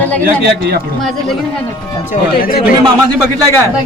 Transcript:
या की, या की, या पुढे. माझं लगीन झालं. तुम्ही मामाशी बघितलाय काय?